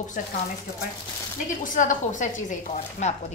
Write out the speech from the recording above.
खूबसूरत काम है इसके ऊपर, लेकिन उससे ज़्यादा खूबसूरत चीज़ एक और है, मैं आपको।